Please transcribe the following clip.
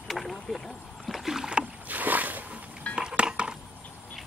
មកទៀត។